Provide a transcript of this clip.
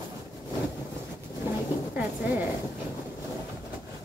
And I think that's it.